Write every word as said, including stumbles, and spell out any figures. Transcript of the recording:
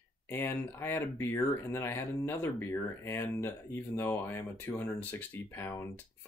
And I had a beer, and then I had another beer, and even though I am a two hundred sixty pound,